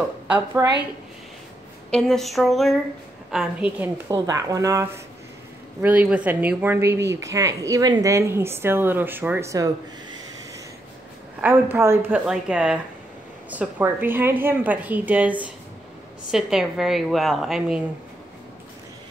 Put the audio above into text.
Upright in the stroller. He can pull that one off. Really, with a newborn baby, you can't. Even then, he's still a little short, so I would probably put like a support behind him, but he does sit there very well. I mean,